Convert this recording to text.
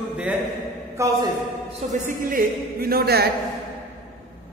Their causes. So basically we know that.